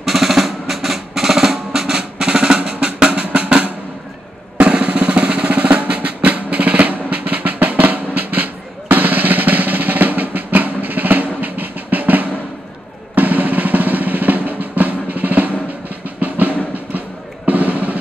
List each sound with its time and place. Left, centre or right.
0.0 s percussion: centre
1.1 s drum roll: centre; by 3.5 s right
4.6 s drum: right
5.5 s percussion: right
13.1 s drum roll: right
16.2 s drum: right
17.5 s drum: right